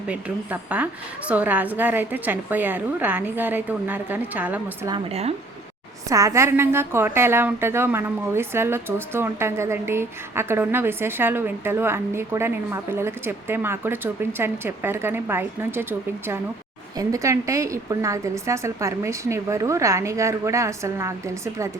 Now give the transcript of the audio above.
Bedroom తప్ప. So రాజుగారు అయితే చనిపోయారు, రాణిగారు అయితే ఉన్నారు, కానీ చాలా ముసలామిడ. సాధారణంగా కోట ఎలా ఉంటుందో మనం మూవీస్లలో చూస్తూ ఉంటాం కదండి. అక్కడ ఉన్న విశేషాలు వింతలు అన్నీ కూడా నేను మా పిల్లలకి చెప్తే మాకు కూడా చూపించని చెప్పారు, కానీ బయట నుంచే చూపించాను. ఎందుకంటే ఇప్పుడు నాకు తెలిసి అసలు పర్మిషన్ ఇవ్వరు. రాణిగారు కూడా అసలు నాకు తెలిసి బ్రతికి.